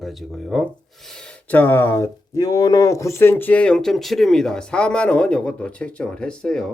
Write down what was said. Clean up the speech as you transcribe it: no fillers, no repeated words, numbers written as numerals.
가지고요. 자, 이거는 9cm에 0.7입니다. 4만원 요것도 책정을 했어요.